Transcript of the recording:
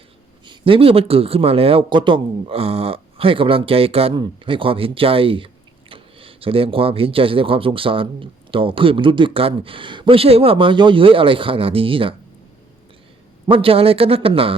ในเมื่อมันเกิดขึ้นมาแล้วก็ต้อง ให้กำลังใจกันให้ความเห็นใจ แสดงความเห็นใจแสดงความสงสารต่อเพื่อนมนุษย์ด้วยกัน ไม่ใช่ว่ามาเยาะเย้ยอะไรขนาดนี้นะ มันจะอะไรกันนักกันหนา